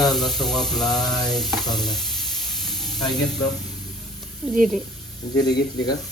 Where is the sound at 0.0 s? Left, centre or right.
Centre.